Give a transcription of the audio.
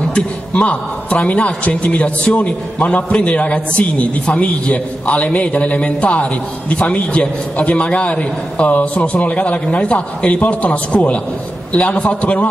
Ma tra minacce e intimidazioni vanno a prendere i ragazzini di famiglie alle medie, alle elementari, di famiglie che magari sono legate alla criminalità e li portano a scuola. Le hanno fatto per un